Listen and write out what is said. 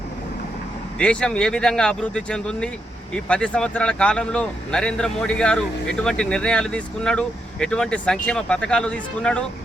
దేశం ఏ విధంగా అభివృద్ధి చెందుతుంది, ఈ 10 సంవత్సరాల కాలంలో నరేంద్ర మోడీ గారు ఎటువంటి నిర్ణయాలు తీసుకున్నాడు, ఎటువంటి సంక్షేమ పథకాలు తీసుకున్నాడు.